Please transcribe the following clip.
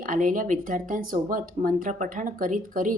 आलेल्या विद्यार्थ्यांसोबत मंत्रपठण करीत करीत.